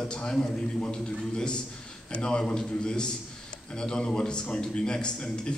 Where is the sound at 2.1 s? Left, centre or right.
Left.